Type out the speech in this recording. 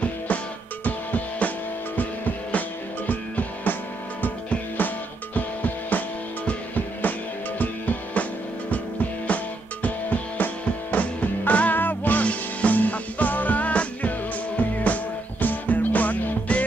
I thought I knew you, and what did.